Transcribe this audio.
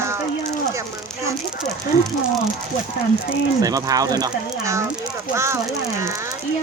ก็ยอกทำให้ปวดต้นคอ ปวดตามเส้น ใส่มะพร้าวด้วยเนาะ ปวดสันหลัง ปวดหัวไหล่เอี้ยว